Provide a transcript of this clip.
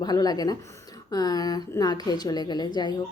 ভালো লাগে না না খেয়ে চলে গেলে। যাই হোক।